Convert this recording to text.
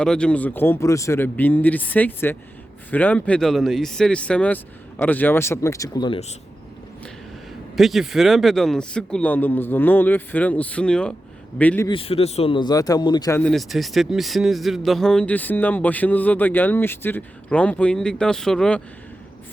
Aracımızı kompresöre bindirsekse fren pedalını ister istemez aracı yavaşlatmak için kullanıyoruz. Peki fren pedalını sık kullandığımızda ne oluyor? Fren ısınıyor. Belli bir süre sonra zaten bunu kendiniz test etmişsinizdir. Daha öncesinden başınıza da gelmiştir. Rampa indikten sonra.